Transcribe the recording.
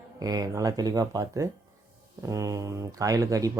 நல்லா தெளிவாக பார்த்து காயிலுக்கு அடி.